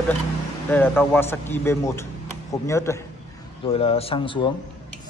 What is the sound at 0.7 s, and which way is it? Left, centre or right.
A man's voice, centre.